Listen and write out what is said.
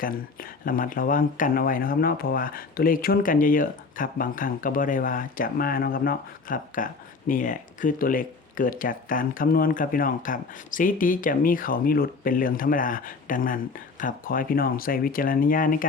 กันระมัดระวังกันเอาไว้นะครับเนาะเพราะว่าตัวเลขชนกันเยอะๆครับบางครั้งก็บ่ได้ว่าจะมาเนาะครับเนาะครับกะนี่แหละคือตัวเลขเกิดจากการคำนวณครับพี่น้องครับสถิติจะมีเขามีหลุดเป็นเรื่องธรรมดา ดังนั้นครับขอให้พี่น้องใช้วิจารณญาณในการ